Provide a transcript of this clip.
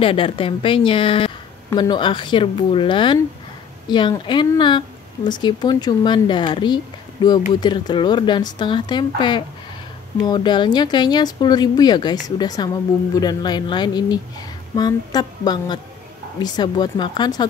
Dadar tempenya, menu akhir bulan yang enak meskipun cuman dari 2 butir telur dan setengah tempe. Modalnya kayaknya 10.000 ya guys, udah sama bumbu dan lain-lain. Ini mantap banget, bisa buat makan.